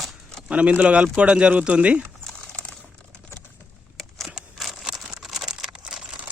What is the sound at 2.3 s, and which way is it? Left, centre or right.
Typing, centre.